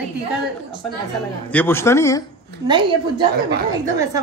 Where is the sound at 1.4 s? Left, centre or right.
Centre.